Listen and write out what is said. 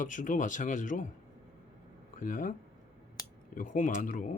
갑주도 마찬가지로 그냥 이 홈 안으로.